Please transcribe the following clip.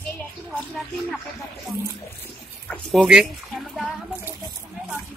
ඒ ඇතුලේ වතුරක් ඉන්නේ අපේ පැත්තට. කෝගේ? හැමදාම මේ පැත්ත තමයි.